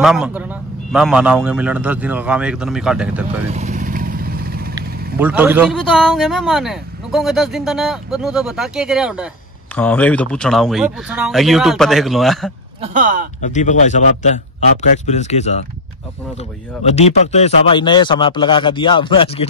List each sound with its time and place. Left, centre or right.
0.0 s speech: centre
3.5 s vehicle: right
5.2 s speech: centre
12.8 s speech: right
13.4 s a man's voice: left
16.8 s speech: left